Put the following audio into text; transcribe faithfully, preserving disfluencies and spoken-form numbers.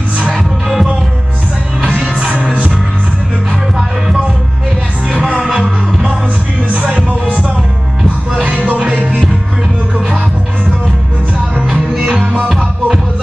Scrapping for bones, same jits in the streets, in the crib by the phone. They ask your mama, mama screaming same old song. Papa ain't gon' make it in criminal, cause Papa was gone. But y'all don't hear me now, my papa was.